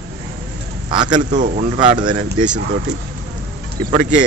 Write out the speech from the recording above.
ఆకలితో ఉండరాదనే ఉద్దేశంతో ఇప్పటికే.